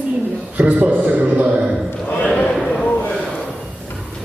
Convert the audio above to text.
Христос ся рождає.